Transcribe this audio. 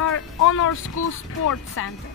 On our school sports center.